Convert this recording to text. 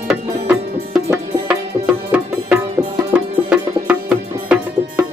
(no speech)